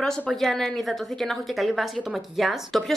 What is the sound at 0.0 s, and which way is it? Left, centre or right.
Speech, centre.